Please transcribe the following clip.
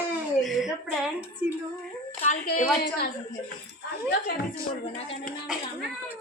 এটা প্র্যাঙ্ক ছিল। কালকে এবার কালকেও কেউ কিছু বলবো না, কেননা আমি রান্না।